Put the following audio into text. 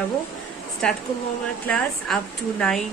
যাবো, স্টার্ট করবো আমার class up to 9।